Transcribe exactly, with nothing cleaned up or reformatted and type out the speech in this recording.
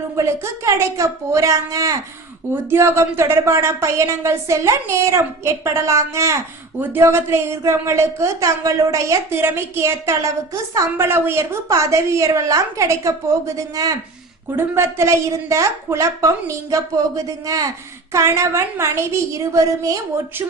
உங்களுக்கு கிடைக்க போறாங்க. உத்தியோகம் தொடர்பான பயணங்கள் செல்ல நேரம் ஏற்படலாங்க. உத்தியோகத்துல இருக்கிறவங்களுக்கு தங்களுடைய திறமைக்கு ஏத்த அளவுக்கு சம்பள உயர்வு, பதவி உயர்வெல்லாம் கிடைக்க போகுதுங்க. குடும்பத்துல இருந்த குழப்பம் நீங்க போகுதுங்க. கணவன் மனைவி இருவருமே ஒற்றுமை.